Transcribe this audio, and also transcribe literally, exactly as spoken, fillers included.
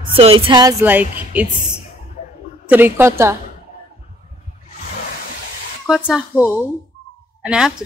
So it has like it's three quarter quarter hole, and I have to.